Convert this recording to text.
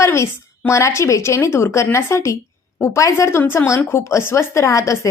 20. मनाची बेचैनी दूर करण्यासाठी उपाय. जर तुमचं मन खूप अस्वस्थ राहत असेल.